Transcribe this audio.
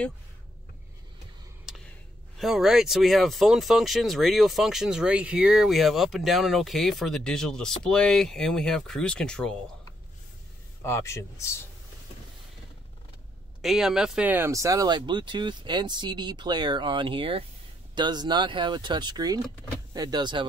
All right, so we have phone functions, radio functions right here. We have up and down and okay for the digital display, and we have cruise control options. AM, FM, satellite, Bluetooth, and CD player on here. Does not have a touchscreen. It does have